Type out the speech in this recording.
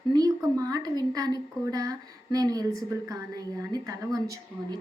నీ యొక్క మాట వినటానికి కూడా నేను ఎలిజిబుల్ కానయ్యా అని తల వంచుకొని.